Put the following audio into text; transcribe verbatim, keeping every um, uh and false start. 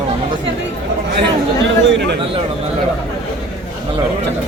നല്ല പടം, നല്ല പടം, നല്ല പടം.